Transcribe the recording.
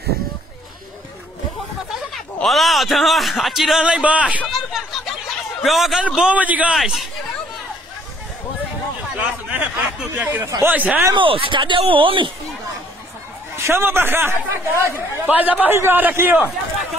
Olha lá, ó, tão atirando lá embaixo. Jogando bomba de gás. Pois é, moço, cadê o homem? Chama pra cá. Faz a barrigada aqui, ó.